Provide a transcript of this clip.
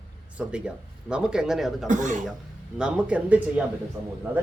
ശ്രദ്ധിക്കാം, നമുക്കെങ്ങനെ അത് കൺട്രോൾ ചെയ്യാം, നമുക്ക് എന്ത് ചെയ്യാൻ പറ്റും സമൂഹത്തിൽ.